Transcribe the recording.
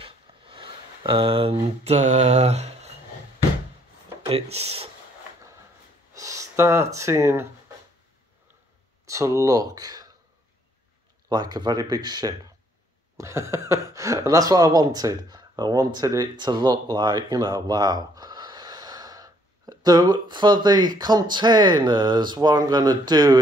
And it's starting to look like a very big ship. And that's what I wanted. I wanted it to look like, you know, wow. For the containers, what I'm going to do